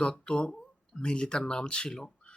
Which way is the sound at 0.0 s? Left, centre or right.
Left.